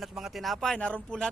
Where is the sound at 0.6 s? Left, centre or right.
Centre.